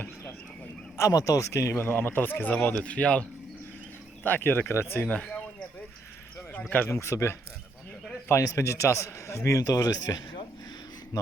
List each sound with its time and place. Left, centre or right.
0.9 s a man's voice: left
1.5 s speech: left
1.8 s speech: left; by 3.2 s centre
4.2 s speech: left
5.0 s a sound: left
6.5 s speech: left
6.9 s speech: left
8.5 s a man's voice: left